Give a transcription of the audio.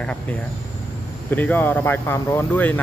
นะครับนี่ฮะ ตัวนี้ก็ระบายความร้อนด้วย